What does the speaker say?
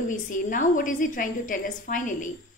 We see now what is he trying to tell us finally?